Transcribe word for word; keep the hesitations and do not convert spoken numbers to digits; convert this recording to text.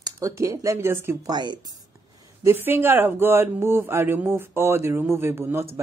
Okay, let me just keep quiet. The finger of God move and remove all the removable, not by.